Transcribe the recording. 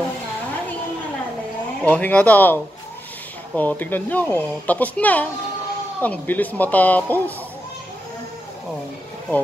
Hingang malalim. Oh, hinga daw. Oh, tignan nyo. Oh, tapos na. Ang bilis matapos. Oh.